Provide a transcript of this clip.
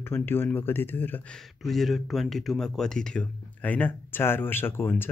21मा कति थियो र 2022मा कति थियो हैन, 4 वर्षको हुन्छ।